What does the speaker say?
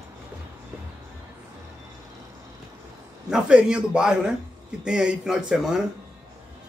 Na feirinha do bairro, né? Que tem aí final de semana.